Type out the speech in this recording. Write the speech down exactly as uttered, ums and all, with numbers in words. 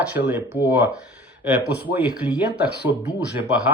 Бачили по, е, по своїх клієнтах, що дуже багато.